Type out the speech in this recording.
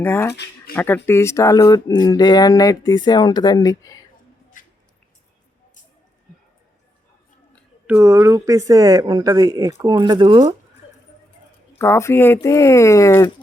అక్కడ tea stall day and night తీసే ఉంటుందండి. 2 రూపీసే ఉంటుంది, ఎక్కువ ఉండదు. కాఫీ అయితే.